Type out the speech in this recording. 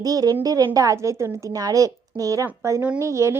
2/2/1994. நேரம் 11:07.